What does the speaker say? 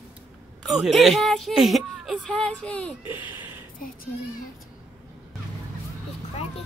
You hear It's hatching! It's hatching! It's hatching. It's hatching. It's cracking.